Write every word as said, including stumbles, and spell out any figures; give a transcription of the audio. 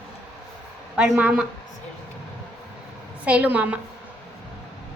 వాడి మామ, శైలు మామ.